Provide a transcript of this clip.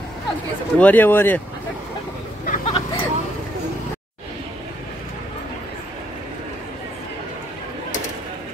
वर ये, वर ये.